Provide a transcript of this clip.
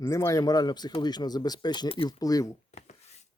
Немає морально-психологічного забезпечення і впливу.